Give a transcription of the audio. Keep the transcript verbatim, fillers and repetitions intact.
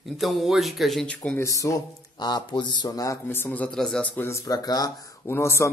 Então hoje que a gente começou a posicionar, começamos a trazer as coisas pra cá, o nosso